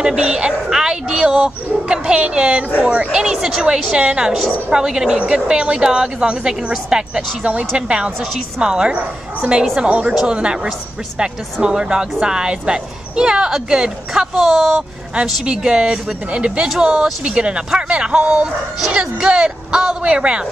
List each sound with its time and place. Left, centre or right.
0.0 s speech: centre
3.2 s speech: centre